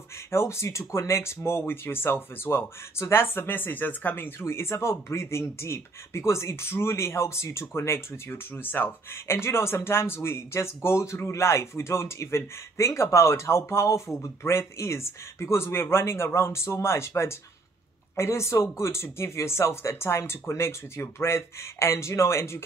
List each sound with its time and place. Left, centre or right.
0.3 s speech: left